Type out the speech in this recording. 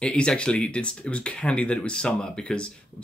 It is actually, it was handy that it was summer because